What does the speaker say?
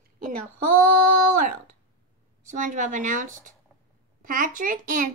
in the whole world, SpongeBob announced. Patrick and